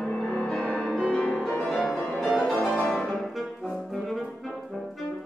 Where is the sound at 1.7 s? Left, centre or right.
Centre.